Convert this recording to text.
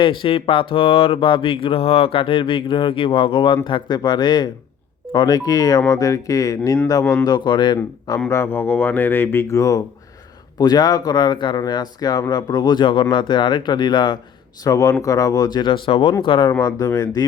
সেই পাথর বা বিগ্রহ, কাঠের বিগ্রহ কি ভগবান থাকতে পারে? অনেকেই আমাদেরকে নিন্দামন্দ করেন আমরা ভগবানের এই বিগ্রহ পূজা করার কারণে। আজকে আমরা প্রভু জগন্নাথের আরেকটা লীলা শ্রবণ করাবো, যেটা শ্রবণ করার মাধ্যমে।